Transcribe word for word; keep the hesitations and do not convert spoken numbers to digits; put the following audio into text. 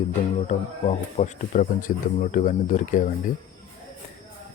యుద్ధంలో, ఫస్ట్ ప్రపంచ యుద్ధంలో ఇవన్నీ దొరికేవండి.